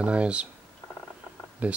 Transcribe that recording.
Organize this.